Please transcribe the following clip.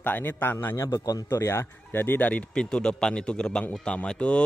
Ini tanahnya berkontur ya. Jadi dari pintu depan itu gerbang utama itu.